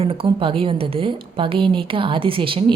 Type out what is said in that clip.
பகை வந்தது. பகையை நீக்க ஆதிசேஷன்.